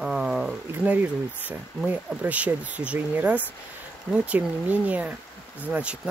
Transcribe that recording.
Игнорируется. Мы обращались уже и не раз, но тем не менее, значит,